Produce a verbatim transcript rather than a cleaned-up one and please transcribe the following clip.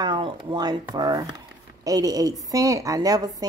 Found one for eighty-eight cents. I never seen.